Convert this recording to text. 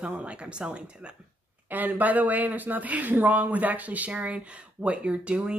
Feeling like I'm selling to them. And by the way, there's nothing wrong with actually sharing what you're doing.